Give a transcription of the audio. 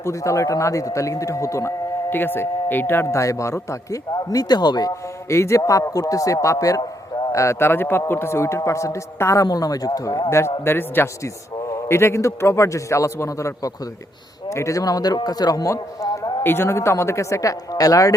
পতিতালয়টা না দিত তাহলে কিন্তু এটা হতো না, ঠিক আছে? এইটার দায়ভারও তাকে নিতে হবে। এই যে পাপ করতেছে, পাপের তারা যে পাপ করতেছে ওইটার পার্সেন্টেজ তার আমল নামায় যুক্ত হবে। That is justice. এটা কিন্তু প্রপার জাস্টিস আল্লাহ সুবহানাহু ওয়া তাআলার পক্ষ থেকে। এটা যেমন আমাদের কাছে রহমত, এই জন্য কিন্তু আমাদের কাছে একটা অ্যালার্ট।